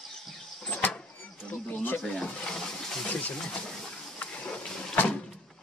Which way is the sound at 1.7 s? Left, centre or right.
Left.